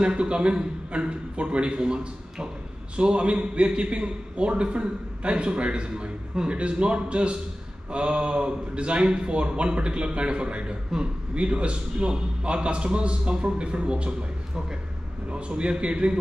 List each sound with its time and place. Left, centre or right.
0.0 s a man's voice: right
15.3 s a man's voice: right